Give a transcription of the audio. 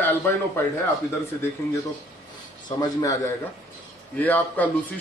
Albino pied है, आप इधर से देखेंगे तो समझ में आ जाएगा। ये आपका लूसी